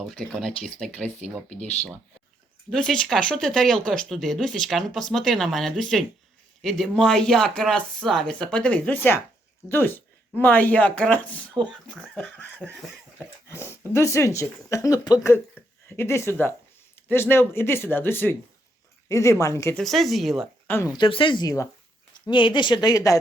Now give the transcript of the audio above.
Бабушка, як вона чиста і красиво підійшла. Дусечка, що ти тарілку аж туди? Дусечка, ну посмотри на мене, Дусюнь. Іди, моя красавица, подивись, Дуся, Дусь, моя красотка. Дусюнчик, а ну поки. Іди сюди. Ти ж не. Іди сюди, Дусюнь. Іди, маленький, ти все з'їла. А ну, ти все з'їла. Ні, іди ще доїдай.